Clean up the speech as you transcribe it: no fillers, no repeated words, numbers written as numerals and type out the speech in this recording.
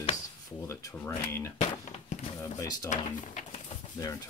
For the terrain, based on their